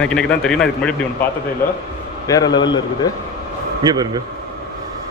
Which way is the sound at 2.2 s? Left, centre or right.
Centre.